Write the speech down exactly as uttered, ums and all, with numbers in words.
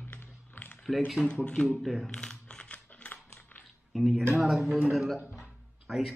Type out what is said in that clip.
ஃப்ளேக்ஸையும் கொட்டி விட்டு இன்றைக்கி என்ன நடக்க போகுதுன்னு தெரில. ஐஸ்.